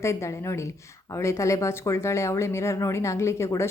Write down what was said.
ಇದ್ದಾಳೆ ನೋಡಿ. ಅವಳೇ ತಲೆ ಬಾಚ್ಕೊಳ್ತಾಳೆ, ಅವಳೇ ಮಿರರ್ ನೋಡಿ ನಗಲಿಕ್ಕೆ ಕೂಡ.